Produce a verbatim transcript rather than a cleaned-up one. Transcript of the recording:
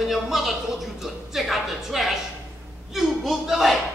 When your mother told you to take out the trash, you moved away.